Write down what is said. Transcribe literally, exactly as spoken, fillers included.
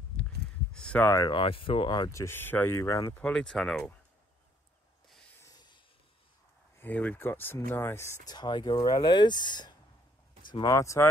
So I thought I'd just show you around the polytunnel. Here we've got some nice tigerellas, tomato.